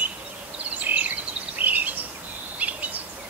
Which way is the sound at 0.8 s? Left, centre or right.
Right.